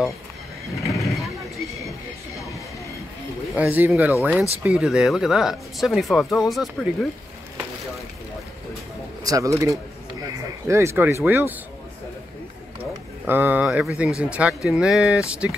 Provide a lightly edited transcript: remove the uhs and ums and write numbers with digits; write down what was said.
He's even got a Landspeeder there. Look at that. $75, that's pretty good. Let's have a look at him. Yeah, he's got his wheels. Everything's intact in there.